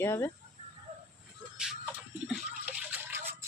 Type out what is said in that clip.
হবে।